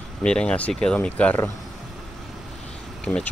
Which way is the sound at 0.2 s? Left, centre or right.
Centre.